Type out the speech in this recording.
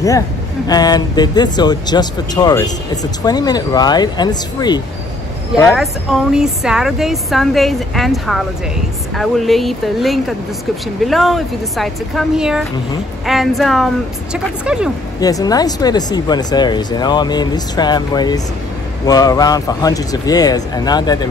Yeah, and they did so just for tourists. It's a 20-minute ride and it's free. Yes, only Saturdays, Sundays, and holidays. I will leave the link in the description below if you decide to come here. And check out the schedule. Yeah, it's a nice way to see Buenos Aires, you know. I mean, these tramways were around for hundreds of years, and now that they're